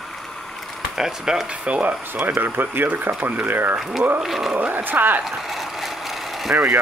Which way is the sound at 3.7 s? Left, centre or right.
Centre.